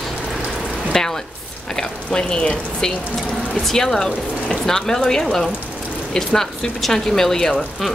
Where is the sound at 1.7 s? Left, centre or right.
Centre.